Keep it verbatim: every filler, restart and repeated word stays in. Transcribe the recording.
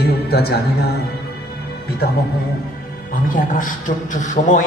তা জানি না পিতামহ, আমি এক আশ্চর্য সময়।